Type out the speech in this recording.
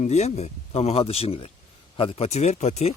Diye mi? Tamam, hadi şimdi ver. Hadi pati ver pati.